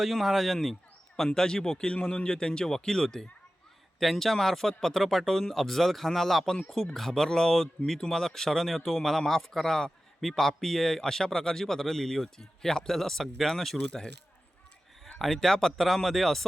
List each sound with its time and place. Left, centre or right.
0.0 s speech: centre
15.2 s speech: centre